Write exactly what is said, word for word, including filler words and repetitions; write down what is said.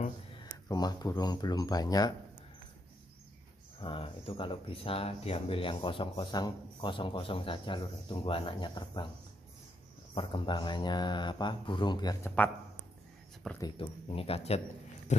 Rumah burung belum banyak. Nah, itu kalau bisa diambil yang kosong-kosong, kosong-kosong saja lur, tunggu anaknya terbang. Perkembangannya apa burung biar cepat seperti itu. Ini kajet.